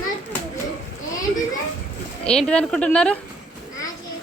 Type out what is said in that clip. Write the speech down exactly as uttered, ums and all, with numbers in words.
ఏంటిది అనుకుంటున్నారు?